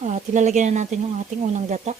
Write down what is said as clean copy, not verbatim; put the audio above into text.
At ilalagay na natin yung ating unang gata.